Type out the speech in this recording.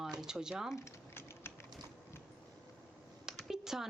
Hariç hocam. Bir tane.